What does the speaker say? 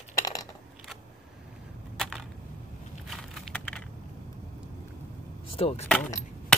Still exploding.